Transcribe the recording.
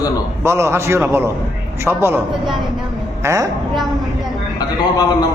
কেন? বলো, হাসিও না, বলো, সব বলো। তো জানি না আমি। হ্যাঁ। গ্রামের নাম জানি না। আচ্ছা, তোমার বাবার নাম?